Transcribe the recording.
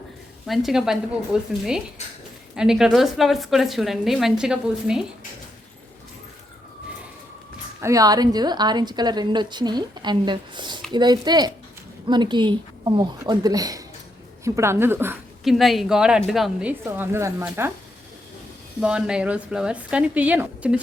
మంచిగా బంతి పువ్వు పూసింది. అండ్ ఇక్కడ రోజ్ ఫ్లవర్స్ కూడా చూడండి మంచిగా పూసినాయి. అవి orange orange colour రెండు వచ్చినాయి. అండ్ ఇదైతే మనకి అమ్మో వద్దులే ఇప్పుడు అందదు, కింద ఈ గోడ అడ్డుగా ఉంది, సో అందదు అనమాట. బాగున్నాయి రోజ్ ఫ్లవర్స్, కానీ తీయను చిన్న.